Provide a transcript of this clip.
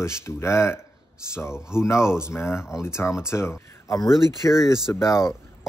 Push through that. So who knows, man? Only time will tell. I'm really curious about